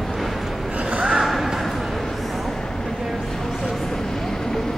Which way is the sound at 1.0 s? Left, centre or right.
Centre.